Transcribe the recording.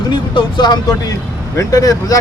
ద్విగుణీకృత ఉత్సాహంతో వెంటనే ప్రజా.